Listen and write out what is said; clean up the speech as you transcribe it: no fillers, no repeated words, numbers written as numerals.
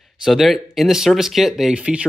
So there in the service kit, they feature